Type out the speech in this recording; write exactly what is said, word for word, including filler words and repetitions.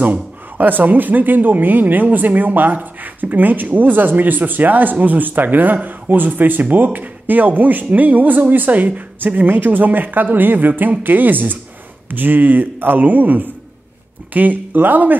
Olha só, muitos nem têm domínio, nem usam e-mail marketing. Simplesmente usa as mídias sociais, usa o Instagram, usa o Facebook e alguns nem usam isso aí. Simplesmente usam o Mercado Livre. Eu tenho cases de alunos que lá no